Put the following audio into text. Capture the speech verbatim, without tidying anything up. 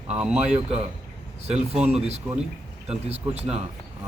ఆ అమ్మాయి యొక్క సెల్ ఫోన్ను తీసుకొని తను తీసుకొచ్చిన.